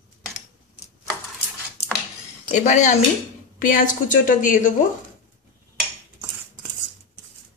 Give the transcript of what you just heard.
এবারে আমি পেঁয়াজ কুচোটা দিয়ে দেবো।